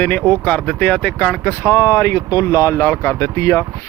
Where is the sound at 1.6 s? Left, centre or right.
Left.